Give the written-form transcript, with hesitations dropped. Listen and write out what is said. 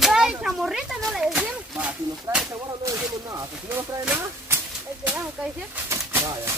Trae chamorrita, no le decimos. Va, si nos trae chamorra no decimos nada. Pero si no nos trae nada, Le tenemos que decir. Vaya.